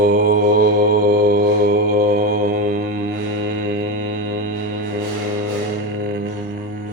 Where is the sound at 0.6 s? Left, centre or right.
Right.